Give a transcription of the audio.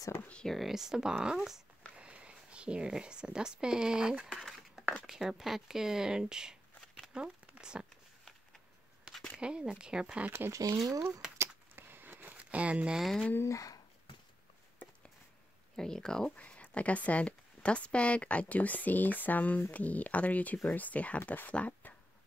So here is the box. Here is the dust bag, the care package. Oh, it's not. Okay, the care packaging. And then here you go. Like I said, dust bag, I do see some the other YouTubers, they have the flap.